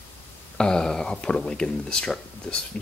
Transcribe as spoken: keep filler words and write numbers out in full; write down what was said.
Uh, I'll put a link in the this.